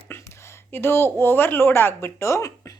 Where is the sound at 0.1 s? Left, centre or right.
Left.